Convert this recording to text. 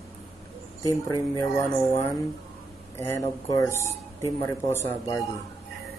Team Premier 101, and of course, Team Mariposa Barbie.